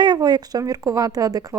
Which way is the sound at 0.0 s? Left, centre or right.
Right.